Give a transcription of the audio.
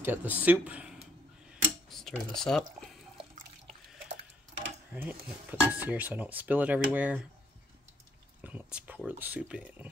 Get the soup. Stir this up. All right, I'm gonna put this here so I don't spill it everywhere. And let's pour the soup in.